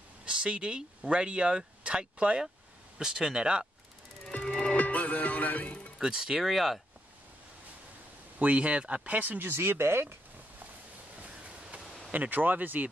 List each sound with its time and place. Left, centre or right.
0.2 s speech: right
3.0 s speech: centre
4.3 s music: left
5.9 s speech: centre
6.5 s speech: centre
8.4 s speech: right
9.5 s speech: right
11.2 s a sound: right
12.1 s speech: right